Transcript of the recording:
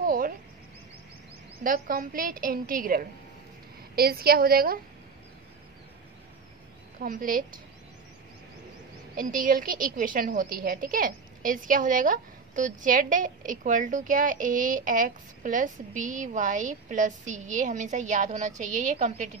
और the complete integral is क्या हो जाएगा, कंप्लीट इंटीग्रल की इक्वेशन होती है, ठीक है। इज क्या हो जाएगा, तो z equal to क्या, a x plus b y plus c। ये हमेशा याद होना चाहिए, ये कंप्लीट।